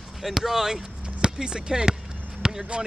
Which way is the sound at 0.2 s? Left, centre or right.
Centre.